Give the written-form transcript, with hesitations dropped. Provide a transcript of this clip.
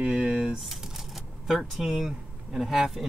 Is 13.5